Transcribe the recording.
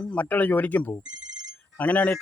മറ്റുള്ള ജോലിക്കും പോകും. അങ്ങനെയാണ് ഈ.